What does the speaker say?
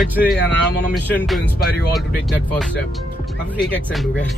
And I'm on a mission to inspire you all to take that first step. काफी fake accent हो गया।